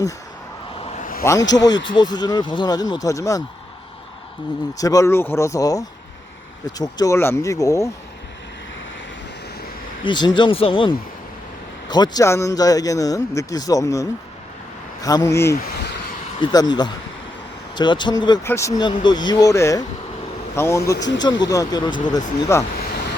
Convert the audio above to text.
왕초보 유튜버 수준을 벗어나진 못하지만 제 발로 걸어서 족적을 남기고 이 진정성은 걷지 않은 자에게는 느낄 수 없는 감흥이 있답니다. 제가 1980년도 2월에 강원도 춘천고등학교를 졸업했습니다.